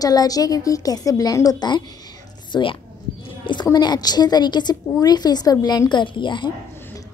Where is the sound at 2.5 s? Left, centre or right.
Left.